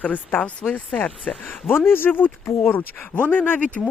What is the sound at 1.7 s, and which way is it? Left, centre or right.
Speech, left.